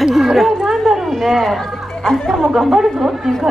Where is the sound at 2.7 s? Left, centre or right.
Centre.